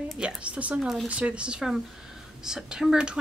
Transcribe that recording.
Yes, this is another mystery. This is from September